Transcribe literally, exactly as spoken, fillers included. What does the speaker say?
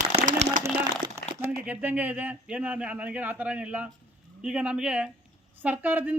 ಎರಡನೇ ಮಾತಿಲ್ಲ, ನನಗೆ ಗೆದ್ದಂಗೆ ಇದೆ. ಏನು ನನಗೇನು ಆ ಥರ ಏನಿಲ್ಲ. ಈಗ ನಮಗೆ ಸರ್ಕಾರದಿಂದ.